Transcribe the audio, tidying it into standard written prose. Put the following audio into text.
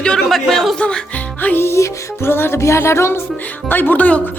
Gidiyorum bakmaya o zaman. Ay, buralarda bir yerlerde olmasın. Ay, burada yok.